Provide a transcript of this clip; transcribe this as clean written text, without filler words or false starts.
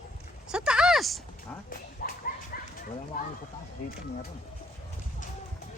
Sa taas! Ha? Wala maano sa taas. Dito meron.